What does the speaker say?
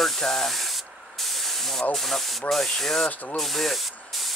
Third time, I'm going to open up the brush just a little bit.